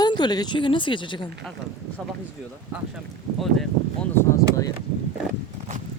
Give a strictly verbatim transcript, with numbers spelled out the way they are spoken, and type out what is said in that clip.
Ki öyle geçiyor ki nasıl geçecek ama? Arkadaşlar sabah izliyorlar. Akşam orada ondan sonra hazırlar.